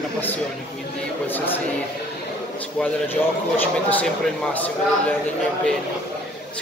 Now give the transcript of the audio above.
Una passione, quindi qualsiasi squadra gioco ci metto sempre il massimo del mio impegno.